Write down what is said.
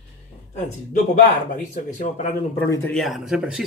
Anzi, dopo barba, visto che stiamo parlando di un prodotto italiano, sempre.